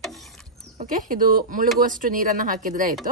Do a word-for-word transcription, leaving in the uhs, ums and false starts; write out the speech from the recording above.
Okay, ಇದು ಮುಳುಗುವಷ್ಟು ನೀರನ್ನು ಹಾಕಿದ್ರೆ ಆಯಿತು.